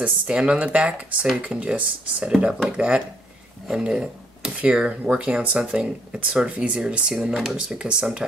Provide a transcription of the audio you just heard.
A stand on the back, so you can just set it up like that. And if you're working on something, it's sort of easier to see the numbers because sometimes.